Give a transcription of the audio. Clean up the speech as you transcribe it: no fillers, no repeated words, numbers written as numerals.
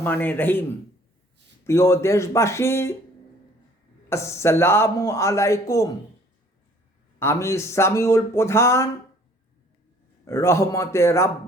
রহিম। প্রিয় দেশবাসী, আসসালামু আলাইকুম। আমি সামিউল প্রধান, রহমতে।